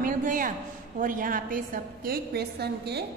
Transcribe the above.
मिल गया और यहाँ पे सबके क्वेश्चन के।